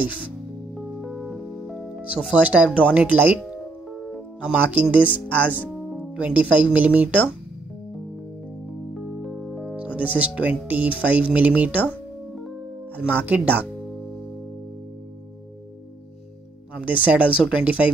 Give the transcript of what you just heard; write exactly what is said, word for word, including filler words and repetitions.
So first I have drawn it light. Now marking this as twenty-five millimeter. So this is twenty-five millimeter. I'll mark it dark. From this side also twenty-five.